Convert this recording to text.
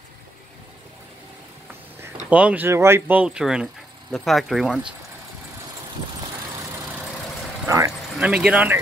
As long as the right bolts are in it, the factory ones. Alright, let me get on there.